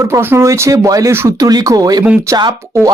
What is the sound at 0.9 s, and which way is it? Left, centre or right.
Speech, right.